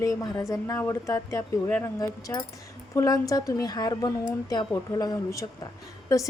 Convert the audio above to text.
महाराजांना आवडतात. त्या पिवळ्या रंगाच्या फुलांचा तुम्ही हार बनवून त्या फोटोला घालू शकता. तसे.